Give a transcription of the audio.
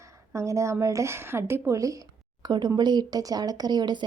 അങ്ങനെ നമ്മളുടെ അടിപൊളി കൊടുമ്പുളി ഇട്ട ചാളക്കറിയുടെ.